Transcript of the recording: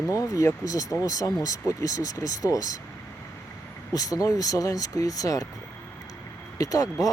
Яку заснував сам Господь Ісус Христос, установі Вселенської церкви. І так багато.